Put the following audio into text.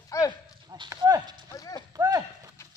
เอ้ย เอ้ย เอ้ย